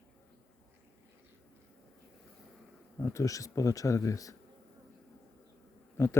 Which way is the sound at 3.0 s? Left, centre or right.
Left.